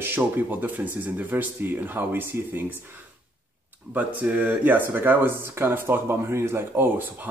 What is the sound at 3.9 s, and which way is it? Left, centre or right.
Speech, right.